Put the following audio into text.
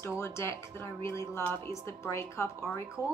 Store deck that I really love is the Breakup Oracle.